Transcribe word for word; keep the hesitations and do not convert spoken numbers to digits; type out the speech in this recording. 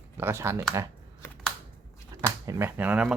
แล้วก็ชาร์จหนึ่งนะ อ่ะ เห็นไหมอย่างนั้นมัน